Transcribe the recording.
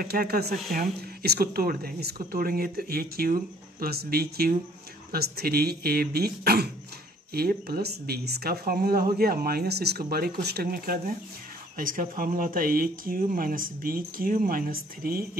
क्या कर सकते हैं हम, इसको तोड़ दें। इसको तोड़ेंगे तो a cube plus b cube plus 3ab a plus b, इसका फार्मूला हो गया। माइनस इसको बड़े कोष्टक में कर दें और इसका फार्मूला होता है a cube minus b cube minus 3।